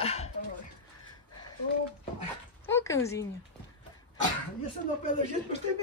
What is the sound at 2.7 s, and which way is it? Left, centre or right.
Speech, centre.